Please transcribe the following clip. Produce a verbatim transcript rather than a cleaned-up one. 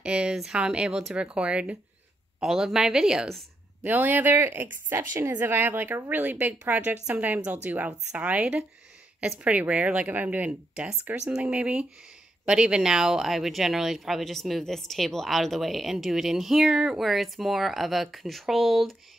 Is how I'm able to record all of my videos. The only other exception is if I have like a really big project, sometimes I'll do outside. It's pretty rare, like if I'm doing a desk or something maybe. But even now, I would generally probably just move this table out of the way and do it in here where it's more of a controlled